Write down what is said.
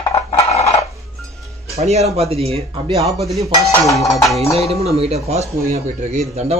பணியாரம் பார்த்துட்டீங்க, அப்படியே ஆப்பத்துலேயும் fast moving பார்த்துருங்க. இந்த ஐட்டமும் நம்மகிட்ட ஃபாஸ்ட் மூவிங்காக போயிட்டு இருக்கு. இது தண்டவாளம்.